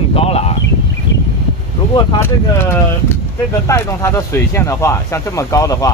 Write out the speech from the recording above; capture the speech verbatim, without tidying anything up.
高了啊！如果它这个这个带动它的水线的话，像这么高的话。